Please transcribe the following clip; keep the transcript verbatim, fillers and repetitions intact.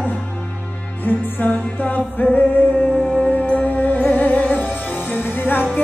En Santa Fe. ¿Quién me dirá que